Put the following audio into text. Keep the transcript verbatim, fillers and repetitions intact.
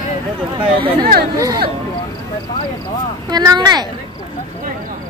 Nghe năng này.